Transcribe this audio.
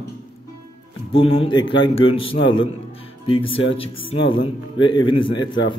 Bunun ekran görüntüsünü alın, bilgisayar çıktısını alın ve evinizin etrafına